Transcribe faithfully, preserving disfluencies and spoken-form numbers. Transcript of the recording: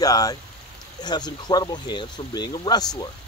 Guy has incredible hands from being a wrestler.